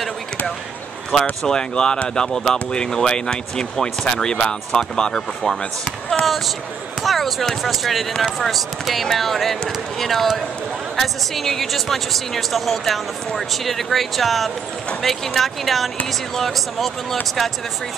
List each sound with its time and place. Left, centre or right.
1.4 s speech: centre
6.2 s speech: centre